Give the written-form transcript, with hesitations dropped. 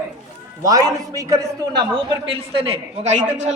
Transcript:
వాయువుని స్వీకరిస్తూ ఉన్నాం. ఊపిరి పీల్స్తేనే ఒక 5 నిమిషాలు.